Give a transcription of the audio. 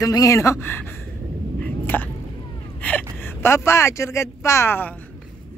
Tumingin, no? Papa, churgad pa.